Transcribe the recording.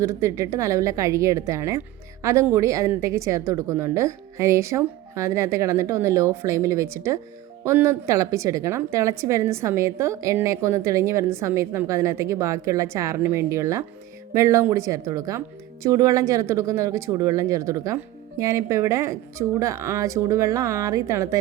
ഉതിർത്തിട്ടിട്ട് നല്ലപോലെ കഴുകിയെടുത്താണ്. അതും കൂടി അതിനകത്തേക്ക് ചേർത്ത് കൊടുക്കുന്നുണ്ട്. അതിനുശേഷം അതിനകത്ത് കിടന്നിട്ട് ഒന്ന് ലോ ഫ്ലെയിമിൽ വെച്ചിട്ട് ഒന്ന് തിളപ്പിച്ചെടുക്കണം. തിളച്ച് വരുന്ന സമയത്ത്, എണ്ണയൊക്കെ ഒന്ന് തെളിഞ്ഞ് വരുന്ന സമയത്ത് നമുക്കതിനകത്തേക്ക് ബാക്കിയുള്ള ചാറിന് വേണ്ടിയുള്ള വെള്ളവും കൂടി ചേർത്ത് കൊടുക്കാം. ചൂടുവെള്ളം ചേർത്ത് കൊടുക്കുന്നവർക്ക് ചൂടുവെള്ളം ചേർത്ത് കൊടുക്കാം. ഞാനിപ്പോൾ ഇവിടെ ചൂടുവെള്ളം ആറി തണുത്തതിന്.